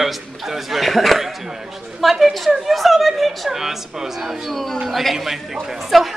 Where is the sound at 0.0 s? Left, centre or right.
Centre.